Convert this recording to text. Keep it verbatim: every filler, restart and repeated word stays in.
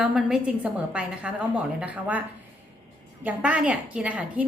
มันไม่จริงเสมอไปนะคะแม่อ้อมบอกเลยนะคะว่า อย่างต้าเนี่ยกินอาหารที่